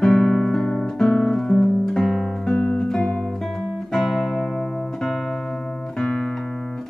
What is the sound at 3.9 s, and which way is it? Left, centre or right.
Guitar, centre.